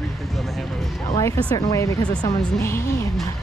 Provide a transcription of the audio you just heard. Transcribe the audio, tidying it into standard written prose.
Life a certain way because of someone's name.